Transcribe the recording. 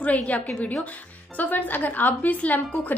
रहेगी आपकी video. So friends, अगर आप भी इस लैंप को